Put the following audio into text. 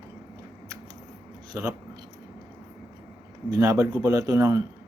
Sarap. Binabad ko pala to ng